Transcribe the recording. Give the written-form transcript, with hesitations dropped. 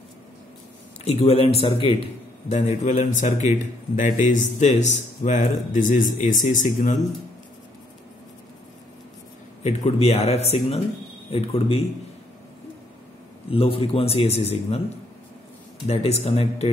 Equivalent circuit, then equivalent circuit, that is this, where this is AC signal, it could be RF signal, it could be low frequency AC signal that is connected.